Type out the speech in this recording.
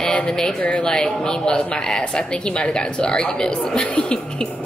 And the neighbor like mean mugged my ass. I think he might have gotten into an argument with somebody.